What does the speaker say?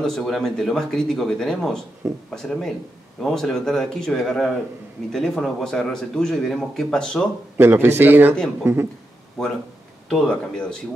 Seguramente lo más crítico que tenemos va a ser el mail. Nos vamos a levantar de aquí, yo voy a agarrar mi teléfono, vos vas a agarrar el tuyo y veremos qué pasó en la oficina. En ese tiempo. Bueno, todo ha cambiado. Si